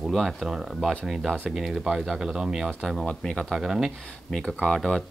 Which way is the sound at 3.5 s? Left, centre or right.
Centre.